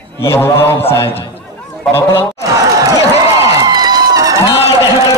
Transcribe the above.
ये होगा ऑफसाइड। ये होगा।